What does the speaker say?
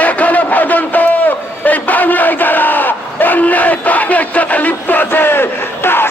এখনো পর্যন্ত এই বাংলায় যারা অন্যায় কর্মের সাথে লিপ্ত আছে, তারা।